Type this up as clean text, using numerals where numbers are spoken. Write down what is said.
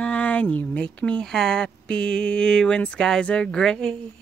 You make me happy when skies are gray.